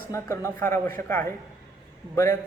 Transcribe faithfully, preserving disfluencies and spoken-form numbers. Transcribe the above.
करणं फार आवश्यक आहे. बऱ्याच.